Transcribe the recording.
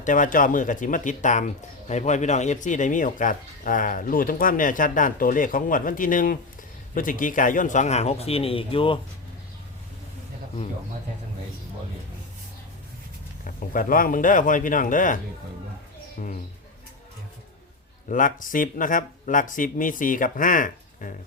แต่ว่าจอมือก็สิมาติดตาม ให้พ่อพี่น้อง FC ได้มีโอกาสรู้ถึงความแน่ชัดด้านตัวเลขของงวดวันที่ 1 พฤศจิกายน 2564 นี่อีกอยู่ ออกมาแต่ทางไหนสิบ่เรียก ครับผมกัดล่องมึงเด้อพ่อพี่น้องเด้อ เรียกไปบ่ หลักสิบนะครับ หลักสิบมี4กับ5